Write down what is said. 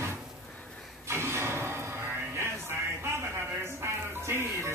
Why, yes, I love another spot of tea.